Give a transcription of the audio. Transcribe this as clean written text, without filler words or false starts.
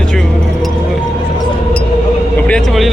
எப்படியாச்சும் வெளியில்.